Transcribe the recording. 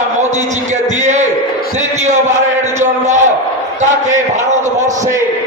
মোদিজিকে দিয়ে তৃতীয়বারের জন্য তাকে ভারতবর্ষে।